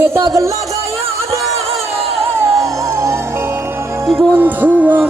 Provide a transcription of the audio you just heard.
দাগ লাগায়া রে বন্ধু।